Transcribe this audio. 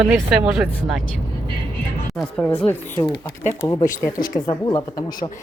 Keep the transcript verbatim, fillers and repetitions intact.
Вони все можуть знати. Нас привезли в цю аптеку. Вибачте, я трошки забула, тому що.